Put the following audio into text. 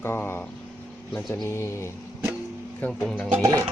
ก็ มันจะมี เครื่องปรุงดังนี้